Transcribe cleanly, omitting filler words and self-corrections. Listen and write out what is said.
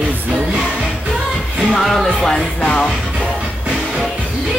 Zoom? Not on this lens now.